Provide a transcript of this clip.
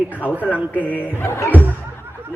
เขาสลังเก